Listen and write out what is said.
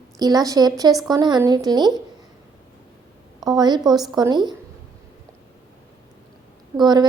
ఇలా షేప్ చేసుకొని అన్నిటిని ఆయిల్ పోసుకొని.